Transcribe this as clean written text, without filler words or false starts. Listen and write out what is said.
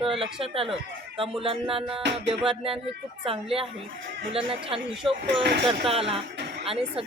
लक्षात आलं का मुलांना ना व्यवहार ज्ञान हे खूप चांगले आहे. मुलांना छान हिशोब करता आला आणि.